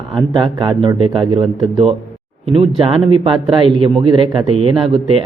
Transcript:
ಅಂತ ಕಾದ್ ನೋಡಬೇಕಾಗಿರುವಂಥದ್ದು. ಇನ್ನು ಜಾಹ್ನವಿ ಪಾತ್ರ ಇಲ್ಲಿಗೆ ಮುಗಿದ್ರೆ ಕತೆ ಏನಾಗುತ್ತೆ?